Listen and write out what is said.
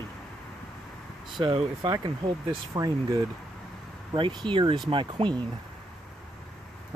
So if I can hold this frame good, right here is my queen.